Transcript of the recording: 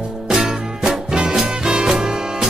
(no speech)